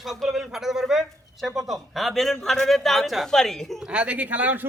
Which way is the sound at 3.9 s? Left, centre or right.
Centre.